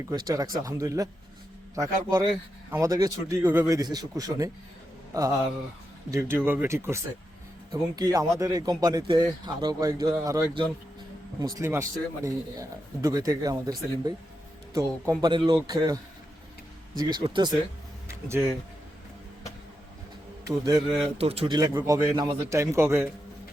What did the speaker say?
রিকোয়েস্টটা রাখছে, আলহামদুলিল্লাহ। রাখার পরে আমাদেরকে ছুটি ওইভাবে দিছে শুক্র শনি, আর ডিউটি ওইভাবে ঠিক করছে। এবং কি আমাদের এই কোম্পানিতে আরও একজন মুসলিম আসছে, মানে দুবাই থেকে আমাদের সেলিম ভাই। তো কোম্পানির লোক জিজ্ঞেস করতেছে যে তোর ছুটি লাগবে কবে, নামাজের টাইম কবে।